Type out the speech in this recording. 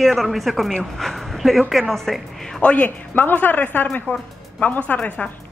Quiere dormirse conmigo. Le digo que no sé. Oye, vamos a rezar mejor. Vamos a rezar.